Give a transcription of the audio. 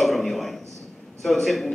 From the audience. So it's simple.